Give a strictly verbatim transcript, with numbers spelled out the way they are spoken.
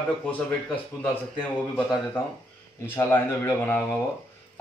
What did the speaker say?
पे कौन सा वेट का स्पून डाल सकते हैं वो भी बता देता हूँ इंशाल्लाह, आइंदा वीडियो बनाऊंगा वो।